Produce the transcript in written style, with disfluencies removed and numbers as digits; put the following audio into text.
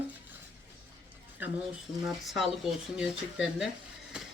Ama olsun, sağlık olsun gerçekten de.